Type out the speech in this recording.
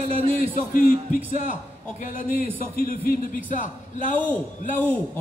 Quelle année est sorti Pixar? En quelle année est sorti le film de Pixar? Là-haut, là-haut.